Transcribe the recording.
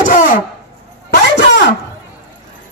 छ? पाइन्छ।